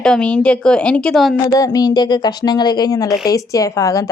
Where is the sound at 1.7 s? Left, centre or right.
Left.